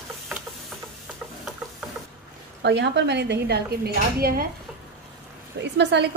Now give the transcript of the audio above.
और यहाँ पर मैंने दही डाल के मिला दिया है। तो इस मसाले को